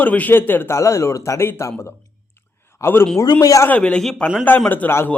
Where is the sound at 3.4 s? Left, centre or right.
Left.